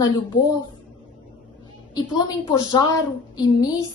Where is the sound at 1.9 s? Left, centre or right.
Centre.